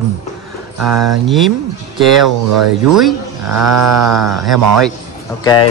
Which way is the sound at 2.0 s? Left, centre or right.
Centre.